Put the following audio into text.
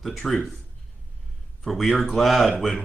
the truth. For we are glad when